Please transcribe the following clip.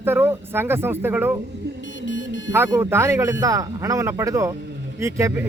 ಸಂಘ ಸಂಸ್ಥೆಗಳು ಹಾಗೂ ದಾನಿಗಳಿಂದ ಹಣವನ್ನು ಪಡೆದು ಈ.